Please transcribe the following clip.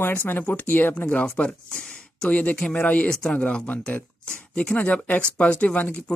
Points मैंने put किए अपने ग्राफ पर, तो ये देखें मेरा ये इस तरह ग्राफ बनता है। देखें ना, जब x positive 1 की।